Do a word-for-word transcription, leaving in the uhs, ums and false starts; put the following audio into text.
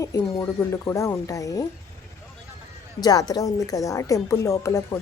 ఈ మూడు గుళ్ళు కూడా ఉంటాయి. జాతర ఉంది కదా, టెంపుల్ లోపల కూడా.